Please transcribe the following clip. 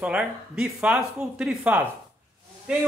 Solar bifásico ou trifásico. Tem